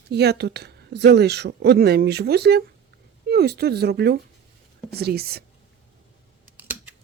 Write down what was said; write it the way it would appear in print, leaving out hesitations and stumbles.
Я тут залишу одне міжвузля і ось тут зроблю зріз.